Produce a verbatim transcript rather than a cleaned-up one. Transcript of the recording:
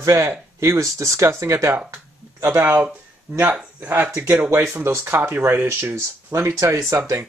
Vet, he was discussing about about not have to get away from those copyright issues. Let me tell you something.